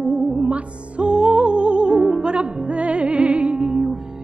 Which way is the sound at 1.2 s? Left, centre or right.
Centre.